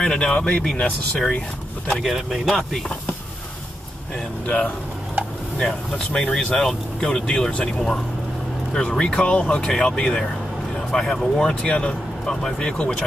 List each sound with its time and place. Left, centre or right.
0.0 s speech: centre
1.9 s speech: centre
5.6 s speech: centre